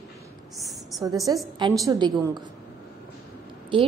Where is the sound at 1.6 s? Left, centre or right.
Centre.